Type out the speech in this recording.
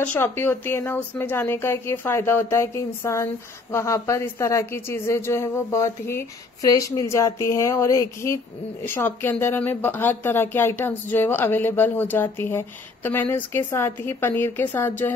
Shoppe होती है ना, उसमें जाने का एक ये फ़ायदा होता है कि इंसान वहाँ पर इस तरह की चीज़ें जो है वो बहुत ही फ्रेश मिल जाती है और एक ही शॉप के अंदर हमें हर तरह के आइटम्स जो है वो अवेलेबल हो जाती है। तो मैंने उसके साथ ही पनीर के साथ जो है।